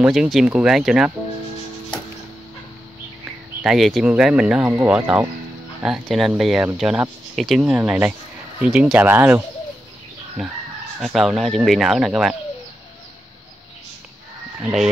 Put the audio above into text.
Có trứng chim cu gáy cho nó ấp. Tại vì chim cu gáy mình nó không có bỏ tổ đó, cho nên bây giờ mình cho nó ấp cái trứng này đây, cái trứng chà bá luôn nè, bắt đầu nó chuẩn bị nở nè các bạn. Ở đây.